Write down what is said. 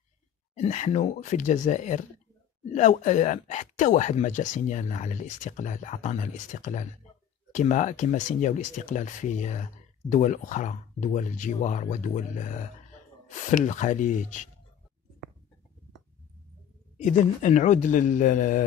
نحن في الجزائر لو حتى واحد ما جا سينيالنا على الاستقلال، أعطانا الاستقلال كما سينياو الاستقلال في دول أخرى، دول الجوار ودول في الخليج. إذن نعود.